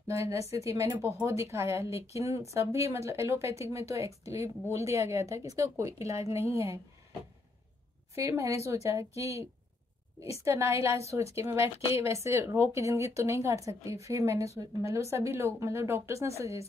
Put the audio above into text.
2010 से थी। मैंने बहुत दिखाया, लेकिन सभी मतलब एलोपैथिक में तो एक्चुअली बोल दिया गया था कि इसका कोई इलाज नहीं है। फिर मैंने सोचा कि इसका ना इलाज सोच के मैं बैठ के वैसे रो के ज़िंदगी तो नहीं काट सकती। फिर मैंने मतलब सभी लोग मतलब डॉक्टर्स ने सजेस्ट।